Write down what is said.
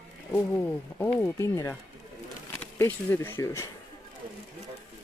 Oho, oo, 1000 lira. 500'e düşüyor.